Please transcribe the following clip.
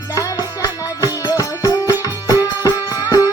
દર્શન દિયો સુંદર.